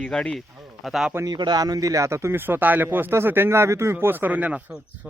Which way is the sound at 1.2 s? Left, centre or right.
Right.